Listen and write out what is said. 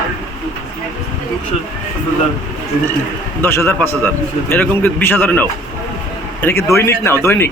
10,000, 5,000 এরকম কি 20,000 নাও? এটা কি দৈনিক নাও? দৈনিক।